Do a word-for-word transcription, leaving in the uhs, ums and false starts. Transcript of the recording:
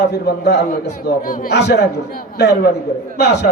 বান্দা আল্লাহর কাছে দোয়া করবে। আসেন একজন মেহেরবানি করে। মাশাআল্লাহ।